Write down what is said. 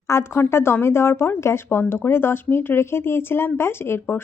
আধ ঘন্টা দমে দেওয়ার পর গ্যাস বন্ধ করে 10 মিনিট রেখে দিয়েছিলাম। ব্যাস, এরপর।